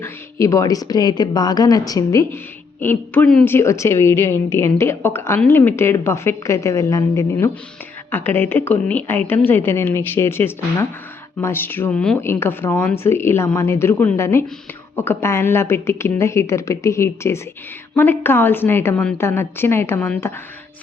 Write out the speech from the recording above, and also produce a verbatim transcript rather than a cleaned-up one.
ఈ body spray అయితే బాగా నచ్చింది. ఇప్పుడు నుంచి వచ్చే వీడియో ఏంటి అంటే, ఒక అన్లిమిటెడ్ బఫెట్కి అయితే వెళ్ళానండి నేను. అక్కడైతే కొన్ని ఐటమ్స్ అయితే నేను మీకు షేర్ చేస్తున్నా. మష్రూము, ఇంకా ఫ్రాన్స్, ఇలా మన ఎదురుగుండానే ఒక ప్యాన్లా పెట్టి, కింద హీటర్ పెట్టి హీట్ చేసి, మనకు కావాల్సిన ఐటమ్ అంతా, నచ్చిన ఐటమ్ అంతా.